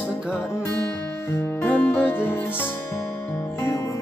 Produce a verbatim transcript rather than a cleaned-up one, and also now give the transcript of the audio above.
Forgotten. Remember this, you will.